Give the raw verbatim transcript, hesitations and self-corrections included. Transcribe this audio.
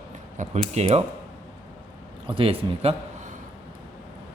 자, 볼게요. 어떻게 됐습니까?